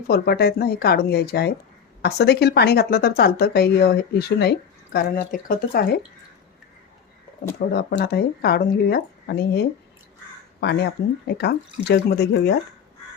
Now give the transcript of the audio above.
फोलपाट आहेत ना, हे काढून घ्यायचे आहेत. असं देखील पाणी घातलं तर चालतं, काही इश्यू नाही, कारण ते खतच आहे. पण थोडं आपण आता हे काढून घेऊयात आणि हे पाणी आपण एका जगमध्ये घेऊयात.